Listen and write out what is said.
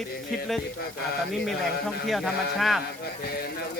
คิดลึกตอนนี้มีแหล่งท่องเที่ยวธรรมชาติ